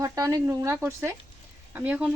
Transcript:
ঘরটা অনেক নোংরা করছে। আমি এখন।